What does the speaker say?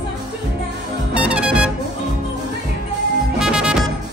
(no speech)